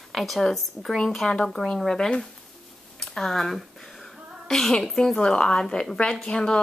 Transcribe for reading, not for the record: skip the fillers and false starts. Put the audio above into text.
I chose green candle, green ribbon. It seems a little odd, but red candle,